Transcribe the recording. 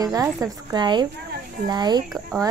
Subscribe, like और।